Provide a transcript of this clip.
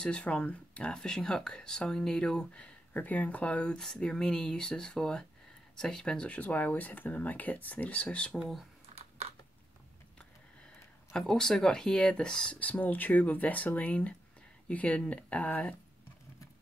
From fishing hook, sewing needle, repairing clothes. There are many uses for safety pins, which is why I always have them in my kits. They're just so small. I've also got here this small tube of Vaseline. You can